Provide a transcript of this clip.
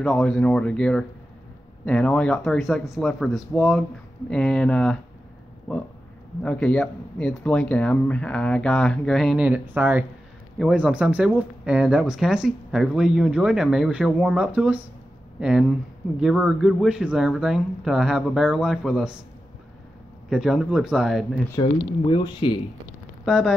In order to get her. And I only got 30 seconds left for this vlog. And, well, okay, yep, it's blinking. I gotta go ahead and end it. Sorry. Anyways, I'm Sam Wolf, and that was Cassie. Hopefully you enjoyed, and maybe she'll warm up to us and give her good wishes and everything to have a better life with us. Catch you on the flip side, and so will she. Bye-bye.